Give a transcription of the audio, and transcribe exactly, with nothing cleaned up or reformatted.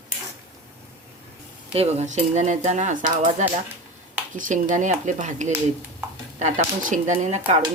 हे बघा, शेंगदाण्याचा ना असा आवाज आला की शेंगदाणे आपले भाजलेले आहेत. तर आता आपण शेंगदाणे ना काढून.